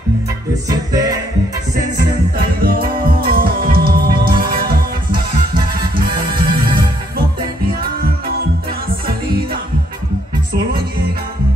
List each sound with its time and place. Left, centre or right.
0.7 s music: centre
2.0 s music: right